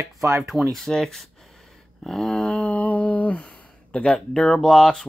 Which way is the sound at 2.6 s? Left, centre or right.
Left.